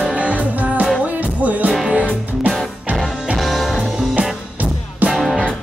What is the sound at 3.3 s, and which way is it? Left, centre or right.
Music, centre.